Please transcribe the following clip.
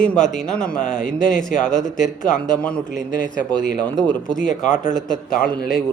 பார்த்தீங்கன்னா நம்ம இந்தோனேசியா, அதாவது தெற்கு அந்தமான் ஒட்டிய இந்தோனேசியா பகுதியில் வந்து ஒரு புதிய காற்றழுத்த தாழ்வு நிலை.